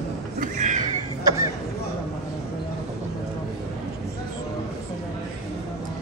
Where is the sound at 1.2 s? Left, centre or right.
Centre.